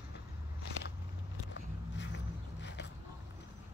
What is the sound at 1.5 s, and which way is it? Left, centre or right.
Walk, left.